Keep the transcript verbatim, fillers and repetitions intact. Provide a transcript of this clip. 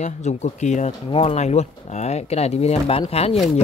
Dùng cực kỳ là ngon lành luôn. Đấy, cái này thì bên em bán khá nhiều nhiều.